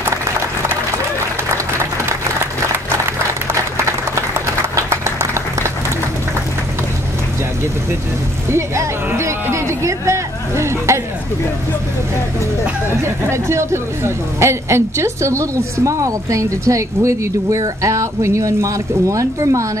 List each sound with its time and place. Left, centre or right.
3.7 s applause: right
8.5 s a sound: right
12.9 s speech: right